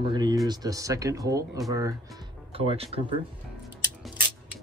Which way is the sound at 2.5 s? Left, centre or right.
Right.